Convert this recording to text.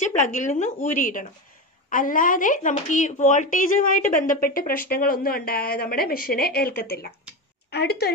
പ്ലഗിൽ നിന്ന് ഊരിയിടണം. അല്ലാതെ നമുക്ക് ഈ വോൾട്ടേജുമായിട്ട് ബന്ധപ്പെട്ട് പ്രശ്നങ്ങളൊന്നും ഉണ്ടാകാതെ നമ്മുടെ മെഷീനെ ഏൽക്കത്തില്ല. അടുത്തൊരു